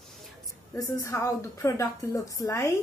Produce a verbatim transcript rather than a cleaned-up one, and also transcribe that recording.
This is how the product looks like.